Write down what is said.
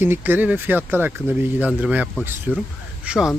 Etkinlikleri ve fiyatlar hakkında bilgilendirme yapmak istiyorum. Şu anda